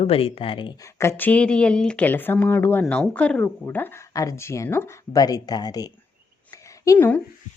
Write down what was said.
ಬರೀತಾರೆ. ಕಚೇರಿಯಲ್ಲಿ ಕೆಲಸ ಮಾಡುವ ನೌಕರರು ಕೂಡ ಅರ್ಜಿಯನ್ನು ಬರೀತಾರೆ. ಇನ್ನು.